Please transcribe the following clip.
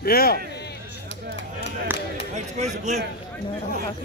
Yeah. All right, squeeze it, Blue. You know what I'm talking